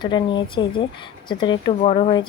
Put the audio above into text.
জুতোটা নিয়েছি, এই যে জুতোটা একটু বড় হয়েছে।